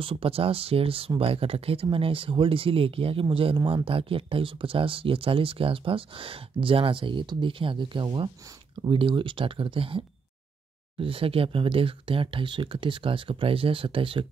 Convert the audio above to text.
250 shares में bye कर रखे थे। मैंने इसे होल्ड इसीलिए किया कि मुझे अनुमान था कि 2850 या 40 के आसपास जाना चाहिए। तो देखिए आगे क्या हुआ, वीडियो को स्टार्ट करते हैं। तो जैसा कि आप यहाँ पे देख सकते हैं 2831 का आज का प्राइस है, 2700।